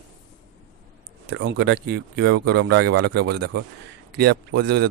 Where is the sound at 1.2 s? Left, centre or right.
Right.